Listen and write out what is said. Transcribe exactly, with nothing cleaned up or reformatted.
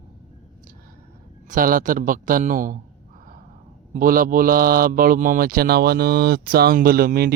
चला तर भक्तांनो, बोला बोला बाळूमामाच्या नावानं चांग भलं. मेंढी.